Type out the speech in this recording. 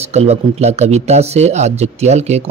कलवाकुंटला कविता से आज जगतियाल के।